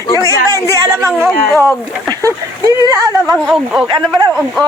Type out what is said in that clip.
Yung iba hindi alam ang ugog. Hindi nila alam ang ugog. Ano ba ang ugog?